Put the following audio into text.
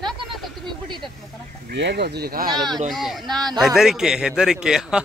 ಹೆದರಿಕೆ ಹೆದರಿಕೆ.